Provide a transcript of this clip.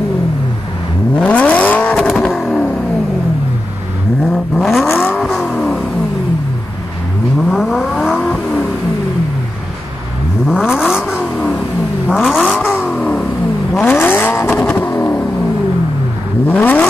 (no speech)